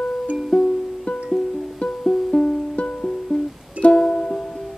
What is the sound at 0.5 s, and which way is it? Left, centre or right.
Music, left.